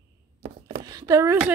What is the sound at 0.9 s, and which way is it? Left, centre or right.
Speech, centre.